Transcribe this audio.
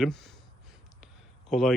Kolay.